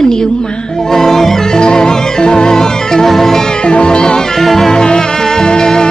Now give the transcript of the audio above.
နေဦးမှာ။